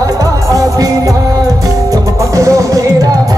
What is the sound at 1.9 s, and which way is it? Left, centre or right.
Music, right.